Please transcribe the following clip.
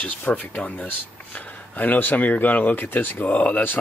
Is perfect on this. I know some of you are going to look at this and go, oh, that's